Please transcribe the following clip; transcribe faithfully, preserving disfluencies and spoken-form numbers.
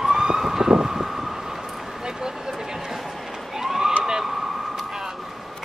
Um, like both of them together are pretty funny. And then um.